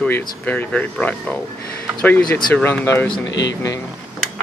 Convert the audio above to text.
You, it's a very, very bright bulb. So I use it to run those in the evening.